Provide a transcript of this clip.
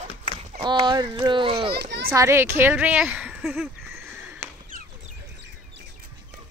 और सारे खेल रहे हैं।